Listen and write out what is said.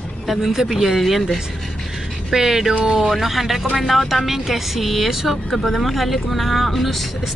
La de un cepillo de dientes. Pero nos han recomendado también que si eso, que podemos darle como unos